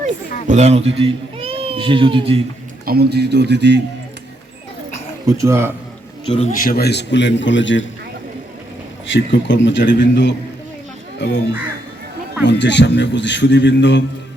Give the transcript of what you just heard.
প্রধান অতিথি, বিশেষ অতিথি, আমন্ত্রিত অতিথি, কচুয়া চৌরঙ্গী সেবা স্কুল অ্যান্ড কলেজের শিক্ষক কর্মচারীবৃন্দ এবং মঞ্চের সামনে উপস্থিত সুধীবৃন্দ।